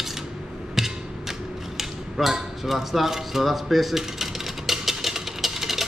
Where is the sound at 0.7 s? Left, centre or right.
Centre.